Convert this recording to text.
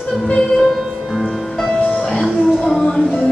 When the one.